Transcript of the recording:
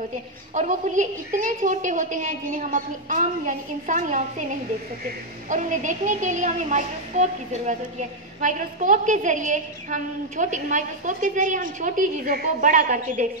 होते हैं और वो खुलिये इतने छोटे होते हैं जिन्हें हम अपनी आम यानी इंसानी आँख से नहीं देख सकते और उन्हें देखने के लिए हमें माइक्रोस्कोप की ज़रूरत होती है। माइक्रोस्कोप के ज़रिए हम छोटी चीज़ों को बड़ा करके देख।